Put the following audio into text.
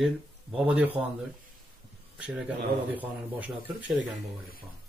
Keyin Bobo Dehqonni, Sherakani Bobo Dehqonini boshlab turib, Sherakani Bobo Dehqon.